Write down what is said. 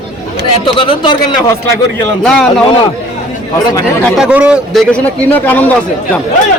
এত কথা দরকার না, হসলা করে গেলাম। না না না, একটা গরু দেখে শুনে কিনে আনন্দ আছে। যান।